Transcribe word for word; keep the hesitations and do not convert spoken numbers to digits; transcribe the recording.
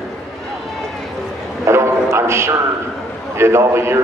I don't, I'm sure in all the years.